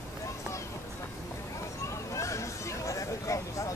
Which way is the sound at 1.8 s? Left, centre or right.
Left.